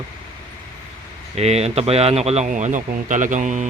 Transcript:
Eh, antabayanan ko lang kung ano, kung talagang